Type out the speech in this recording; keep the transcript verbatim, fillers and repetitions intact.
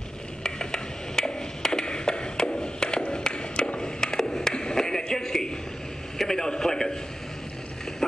Hey, Nijinsky, give me those clickers.